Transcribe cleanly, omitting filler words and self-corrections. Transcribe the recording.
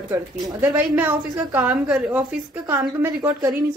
करती हूँ। अदरवाइज मैं ऑफिस का काम तो मैं रिकॉर्ड कर ही नहीं।